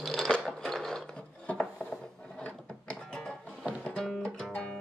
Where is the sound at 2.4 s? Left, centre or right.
Centre.